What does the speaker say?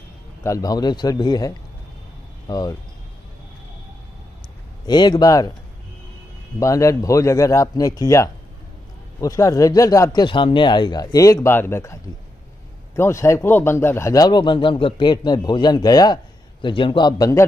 कल भंवरेश्वर भी है। और एक बार बांदर भोज अगर आपने किया, उसका रिजल्ट आपके सामने आएगा एक बार में खाली। क्यों सैकड़ों बंदर, हजारों बंदर के पेट में भोजन गया, तो जिनको आप बंदर।